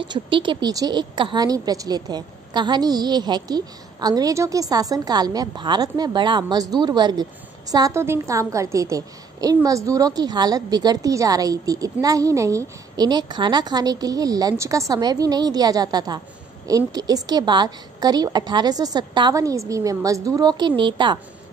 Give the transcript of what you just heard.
छुट्टी के पीछे एक कहानी प्रचलित है। कहानी ये है कि अंग्रेज़ों के शासनकाल में भारत में बड़ा मजदूर वर्ग सातों दिन काम करते थे। इन मजदूरों की हालत बिगड़ती जा रही थी। इतना ही नहीं, इन्हें खाना खाने के लिए लंच का समय भी नहीं दिया जाता था। इसके बाद करीब 1857 ईस्वी में मजदूरों के नेता।